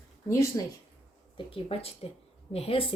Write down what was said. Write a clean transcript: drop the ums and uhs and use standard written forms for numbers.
Ніжний, такий, бачите, м'ягесенький.